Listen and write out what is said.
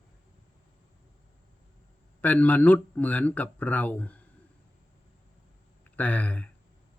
เป็นมนุษย์เหมือนกับเรา แต่